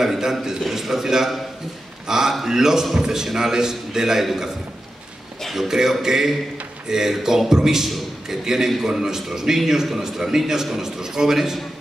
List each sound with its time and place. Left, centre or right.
0.0 s a man's voice: centre
5.5 s a man's voice: centre